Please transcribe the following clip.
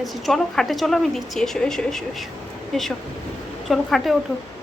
চলো খাটে চলো, আমি দিচ্ছি, এসো এসো এসো এসো এসো, চলো খাটে ওঠো।